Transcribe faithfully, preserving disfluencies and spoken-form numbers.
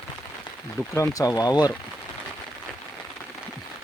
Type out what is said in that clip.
डुकरांचा वावर.